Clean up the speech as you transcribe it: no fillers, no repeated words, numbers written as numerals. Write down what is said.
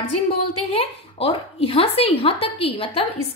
Margin बोलते हैं। और यहाँ से यहाँ तक की, मतलब इस